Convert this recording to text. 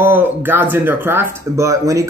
All gods in their craft, but when it